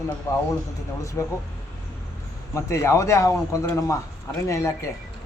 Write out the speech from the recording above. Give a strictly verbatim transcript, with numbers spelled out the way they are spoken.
ಹಾವುಗಳ ಸಂತತಿಯನ್ನು ಉಳಿಸಬೇಕು. ಮತ್ತು ಯಾವುದೇ ಹಾವನ್ನು ಕೊಂದರೆ ನಮ್ಮ ಅರಣ್ಯ ಇಲಾಖೆ.